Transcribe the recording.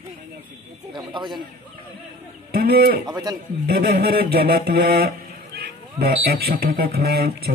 Tini Dibahori Jamatia bo 100 taka khlai.